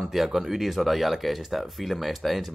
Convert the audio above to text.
Santiagon ydinsodan jälkeisistä filmeistä ensimmäinen.